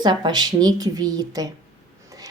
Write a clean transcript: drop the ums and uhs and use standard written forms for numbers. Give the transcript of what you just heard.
Запашні квіти.